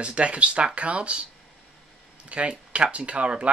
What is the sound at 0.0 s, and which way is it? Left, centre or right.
Speech, right.